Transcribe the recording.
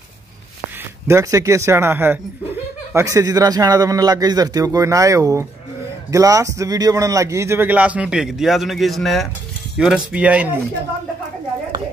देख से के सियाना है अक्षय, जितना सियाना तो मैंने लग गई इस धरती पर कोई ना आए हो। गिलास जब वीडियो बनाने लगी, जब गिलास नु टेक दिया जो इसने यो रस पिया ही नहीं।